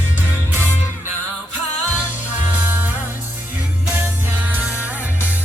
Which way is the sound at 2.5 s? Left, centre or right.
Right.